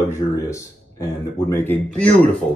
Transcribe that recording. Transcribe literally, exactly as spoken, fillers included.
Luxurious and would make a beautiful.